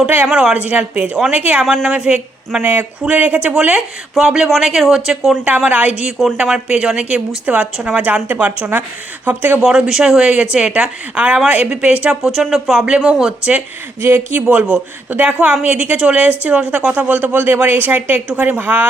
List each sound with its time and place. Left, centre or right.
0.3 s speech: centre
1.6 s speech: centre
1.9 s speech: centre
2.6 s speech: right
4.4 s speech: centre
5.5 s speech: right
9.6 s speech: centre
12.8 s speech: centre
14.0 s speech: right